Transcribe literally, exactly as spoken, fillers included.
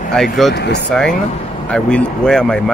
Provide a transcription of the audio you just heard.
I got a sign. I will wear my mask.